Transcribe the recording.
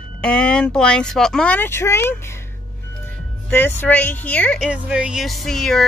And blind spot monitoring. This right here is where you see your